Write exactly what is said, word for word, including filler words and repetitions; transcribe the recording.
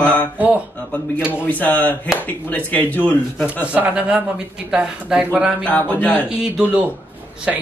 Oh. Uh, pagbigyan mo kami sa hectic mo na schedule. Sana nga mamit kita dahil maraming Pupunta ako dyan. Umiidolo sa.